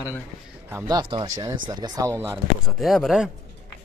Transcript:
Hamda avtomashinani sizlarga salonlarini ko'rsatay bir.